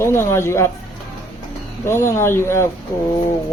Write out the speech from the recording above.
35 UF 35 UF ကို။